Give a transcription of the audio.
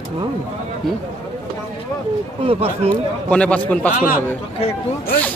হুম? 4.75 মণ। 4.75 মণ, 5 মণ হবে।